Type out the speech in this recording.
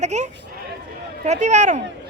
ప్రతి వారం.